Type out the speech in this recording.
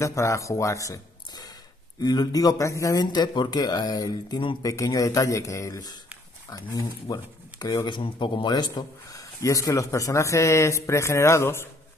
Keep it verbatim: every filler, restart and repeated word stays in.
Para jugarse. Lo digo prácticamente porque eh, tiene un pequeño detalle que es, a mí, bueno, creo que es un poco molesto, y es que los personajes pregenerados.